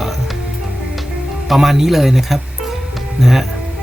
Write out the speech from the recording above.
ประมาณนี้เลยนะครับ นะฮะ